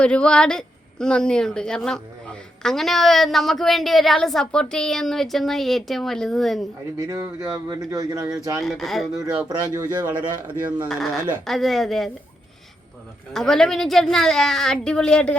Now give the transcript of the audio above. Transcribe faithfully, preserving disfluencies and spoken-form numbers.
ഒരുപാട് നന്ദിയുണ്ട്. കാരണം അങ്ങനെ നമുക്ക് വേണ്ടി ഒരാൾ സപ്പോർട്ട് ചെയ്യാന്ന് വെച്ചെന്നാൽ ഏറ്റവും വലുത് തന്നെ. അതിന് ബിനു വീണ്ടും ചോദിക്കണം, അങ്ങനെ ചാനലിനെ പറ്റി ഒന്ന് ഒരു അഭിപ്രായം ചോദിച്ചാൽ വളരെ അധികം നല്ലതല്ലേ? അതെ അതെ അതെ. അതുപോലെ പിന്നെ ചേട്ടൻ അടിപൊളിയായിട്ട്.